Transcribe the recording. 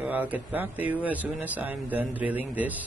So I'll get back to you as soon as I'm done drilling this.